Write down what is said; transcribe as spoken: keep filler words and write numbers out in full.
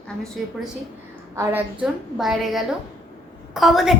আমি শুয়ে পড়েছি, আর একজন বাইরে গেল। খবর।